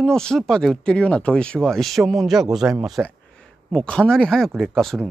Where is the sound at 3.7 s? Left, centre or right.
Centre.